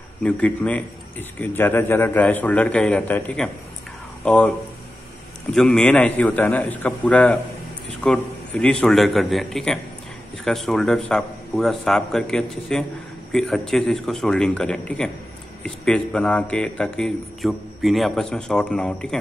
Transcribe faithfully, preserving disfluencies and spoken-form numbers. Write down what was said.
New kit में इसके ज़्यादा से ज़्यादा ड्राई सोल्डर का ही रहता है, ठीक है। और जो मेन आईसी होता है ना, इसका पूरा इसको रीसोल्डर कर दें, ठीक है। इसका सोल्डर साफ पूरा साफ करके अच्छे से फिर अच्छे से इसको सोल्डरिंग करें, ठीक है। स्पेस बना के, ताकि जो पिने आपस में शॉर्ट ना हो, ठीक है।